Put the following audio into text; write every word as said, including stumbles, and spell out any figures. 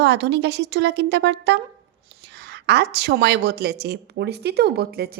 আধুনিক গ্যাসের চুলা কিনতে পারতাম। আজ সময় বদলেছে, পরিস্থিতিও বদলেছে।